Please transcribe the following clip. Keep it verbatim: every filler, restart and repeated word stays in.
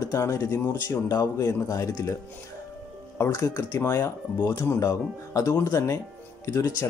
അടുത്താണ് രതിമൂർച്ഛ ഉണ്ടാവുക എന്ന കാര്യത്തിൽ അവൾക്ക് കൃത്യമായ ബോധമുണ്ടാകും. അതുകൊണ്ട് തന്നെ ഇതൊരു.